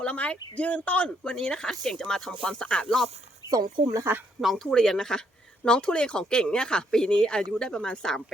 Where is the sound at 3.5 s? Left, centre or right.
Right.